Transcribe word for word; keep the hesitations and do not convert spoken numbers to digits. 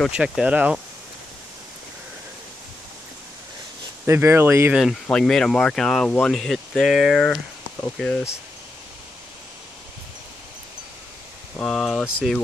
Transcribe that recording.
Go check that out. They barely even like made a mark on one hit there. Focus. Uh, let's see.